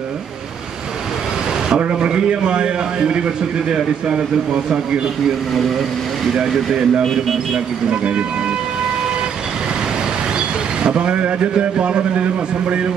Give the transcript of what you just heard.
അവരുടെ മൃഗീയമായ ഭൂരിപക്ഷത്തിന്റെ അടിസ്ഥാനത്തിൽ പാസ്സാക്കിയെടുത്തു എന്നുള്ളത് ഈ രാജ്യത്തെ എല്ലാവരും മനസ്സിലാക്കിയിട്ടുള്ള കാര്യമാണ്. അപ്പൊ അങ്ങനെ രാജ്യത്തെ പാർലമെന്റിലും അസംബ്ലിയിലും.